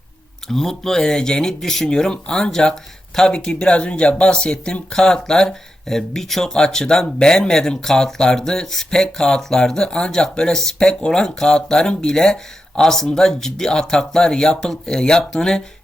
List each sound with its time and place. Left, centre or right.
0.4 s speech: centre